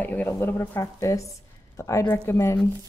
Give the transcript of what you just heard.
You'll get a little bit of practice. So I'd recommend.